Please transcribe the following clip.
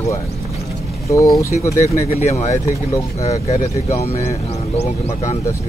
हुआ है, तो उसी को देखने के लिए हम आए थे कि लोग कह रहे थे गांव में लोगों के मकान धंस।